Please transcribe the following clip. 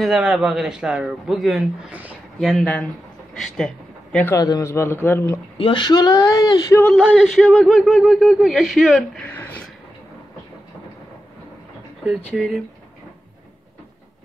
Hepinize merhaba arkadaşlar. Bugün yeniden işte yakaladığımız balıklar bunu yaşıyorlar, yaşıyor vallahi yaşıyor. Bak bak bak bak bak bak yaşıyor. Şöyle çevireyim.